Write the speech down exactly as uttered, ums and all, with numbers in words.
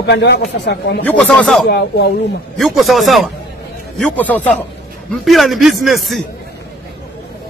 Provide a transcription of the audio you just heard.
Upande wako sasa kwa Yuko sawa sawa. wa, wa Huruma. Yuko sawa sawa. Yuko sawa sawa. Mpira ni business.